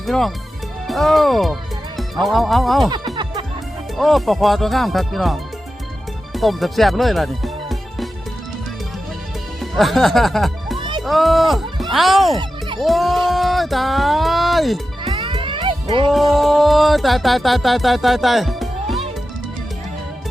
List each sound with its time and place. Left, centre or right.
0.0 s speech: centre
3.9 s speech: centre
6.3 s music: centre
9.6 s speech: centre
12.4 s music: centre
12.8 s speech: centre
15.0 s music: centre
16.1 s speech: centre